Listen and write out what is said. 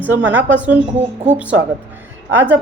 मनापासून खूप खूप स्वागत. आज.